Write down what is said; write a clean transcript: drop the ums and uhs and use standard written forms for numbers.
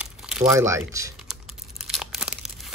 Twilight.